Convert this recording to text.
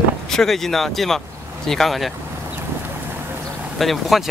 是可以进的，进吧，进去看看去。但你不换钱。